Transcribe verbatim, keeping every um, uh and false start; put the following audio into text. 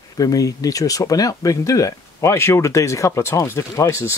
When we need to swap one out, we can do that. I actually ordered these a couple of times, different places.